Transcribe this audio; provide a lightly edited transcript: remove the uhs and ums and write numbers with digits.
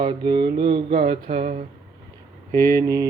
বাদল গাথা। এ।